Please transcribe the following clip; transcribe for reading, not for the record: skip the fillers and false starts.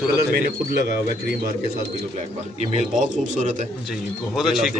Colour मैंने खुद लगाया हुआ है क्रीम बार के साथ, बिल्कुल ब्लैक बार। ये मेल बहुत खूबसूरत है। जी, बहुत अच्छी।